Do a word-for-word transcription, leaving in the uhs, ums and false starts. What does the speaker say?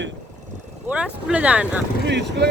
ওরা স্কুলে যায় না। স্কুলে।